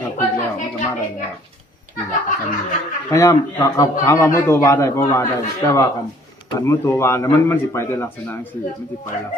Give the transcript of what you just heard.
ถูกแล้วมันก็มาได้แล้ว นี่แหละ ส่ำนี้ พยายาม ก็ถามว่าหมู่โตว่าได้บ่ ว่าได้ แต่ว่าคันหมู่โตว่าแล้วมันสิไปแต่ลักษณะจั่งซี้ มันสิไปลัก